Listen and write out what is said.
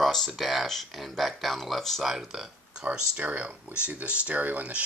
Across the dash and back down the left side of the car stereo. We see the stereo in the